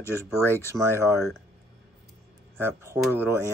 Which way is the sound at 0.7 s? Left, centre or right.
Centre.